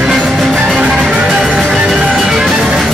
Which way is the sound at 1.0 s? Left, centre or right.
Right.